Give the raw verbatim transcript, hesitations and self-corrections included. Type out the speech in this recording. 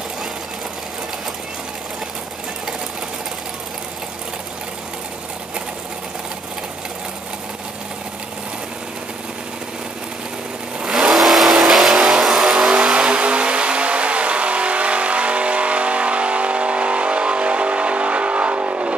(no speech)